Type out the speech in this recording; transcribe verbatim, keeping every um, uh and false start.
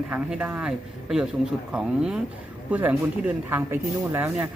ทางให้ได้ประโยชน์สูงสุดของ ผู้แสวงบุญที่เดินทางไปที่นู่นแล้วเนี่ย